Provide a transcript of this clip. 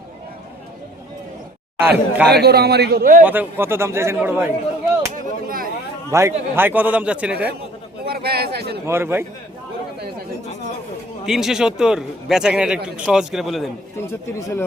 আর কত কত দাম চাইছেন বড় ভাই? ভাই ভাই কত দাম চাচ্ছেন এটা মোবারক ভাই? 370। বেচা কেনাটা একটু সহজ করে বলে দেন। 330 হলে।